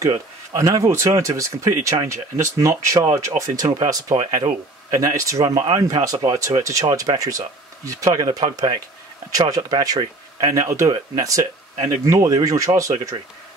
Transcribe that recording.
Good. Another alternative is to completely change it and just not charge off the internal power supply at all. And that is to run my own power supply to it to charge the batteries up. You just plug in a PlugPak, charge up the battery, and that'll do it, and that's it. And ignore the original charge circuitry.